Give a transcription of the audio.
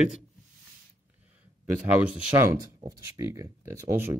But how is the sound of the speaker? That's also